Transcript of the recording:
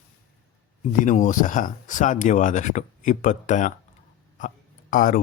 ದಿನವೂ ಸಹ ಸಾಧ್ಯವಾದಷ್ಟು 26.